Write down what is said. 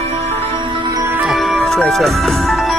อ่ะช่วยช่วย